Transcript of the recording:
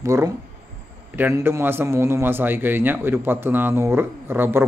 വെറും 2 മാസം 3 മാസം ആയി കഴിഞ്ഞാൽ ഒരു 100-400 റബ്ബർ.